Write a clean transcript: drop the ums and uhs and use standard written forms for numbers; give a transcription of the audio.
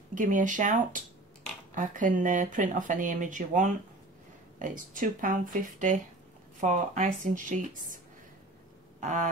Give me a shout. I can print off any image you want. It's £2.50 for icing sheets.